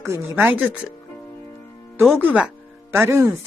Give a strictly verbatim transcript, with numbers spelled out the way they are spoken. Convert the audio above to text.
にまいずつ。道具はバルーン。